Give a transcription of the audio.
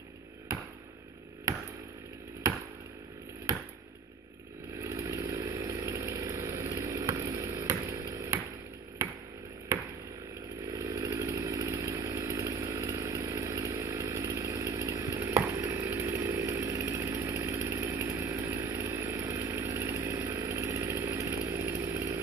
(no speech)